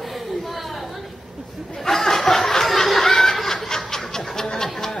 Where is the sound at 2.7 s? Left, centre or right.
Centre.